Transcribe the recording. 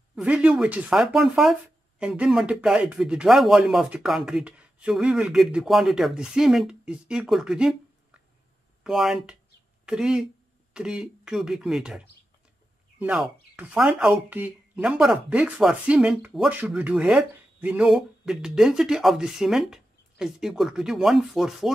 value, which is 5.5, and then multiply it with the dry volume of the concrete. So we will get the quantity of the cement is equal to the 0.33 cubic meter. Now to find out the number of bags for cement, what should we do here? We know that the density of the cement is equal to the 144.